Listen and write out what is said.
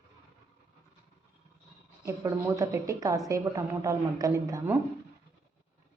ఇప్పుడు మూత పెట్టి కాసేపు టమోటాలు మగ్గనిద్దాము.